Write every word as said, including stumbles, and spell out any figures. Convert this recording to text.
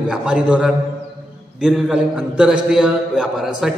व्यापारी धोरण, दीर्घकालीन आंतरराष्ट्रीय व्यापारासाठी.